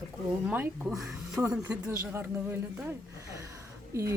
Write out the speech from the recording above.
Таку майку, вона не дуже гарно виглядає. І